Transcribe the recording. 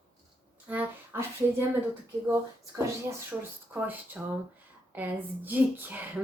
Aż przejdziemy do takiego skojarzenia z szorstkością, z dzikiem.